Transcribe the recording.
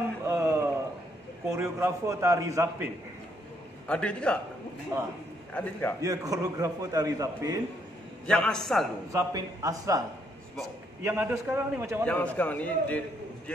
Koreografer tari Zapin. Ada juga. Ha. Ada juga. Dia koreografer tari Zapin. Yang asal tu. Zapin asal. Sebab yang ada sekarang ni macam mana? Yang sekarang ni dia.